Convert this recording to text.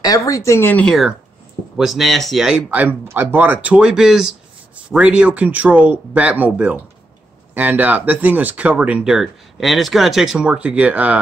Everything in here was nasty. I bought a ToyBiz radio control Batmobile, and the thing was covered in dirt. And it's going to take some work to get.